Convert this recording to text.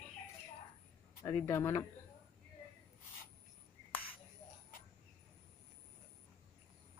అది దమనం.